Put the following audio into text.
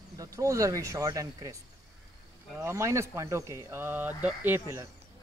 The throws are very short and crisp. Minus point, okay, the A pillar.